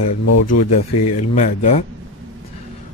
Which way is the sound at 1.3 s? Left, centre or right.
Centre.